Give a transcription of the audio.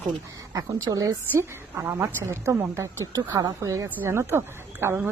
School. এখন চলে এসেছি। আর আমার ছেলের তো মনটা একটু একটু খারাপ হয়ে গেছে জানো তো, কারণ।